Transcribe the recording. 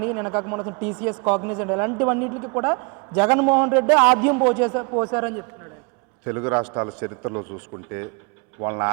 నిన్న కాక మొన్న టీసీఎస్, కాగ్నిజెంట్ ఇలాంటివన్నిటికి కూడా జగన్మోహన్ రెడ్డి ఆద్యం పోసారని చెప్తున్నాడు. తెలుగు రాష్ట్రాల చరిత్రలో చూసుకుంటే వాళ్ళ.